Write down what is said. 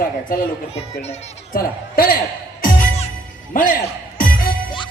जागा आहे. चला लवकर पटकन चला. तळ्यात मळ्यात.